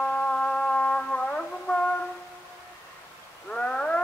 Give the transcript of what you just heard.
أكبر.